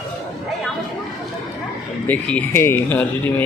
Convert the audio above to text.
देखिए यूनिवर्सिटी में।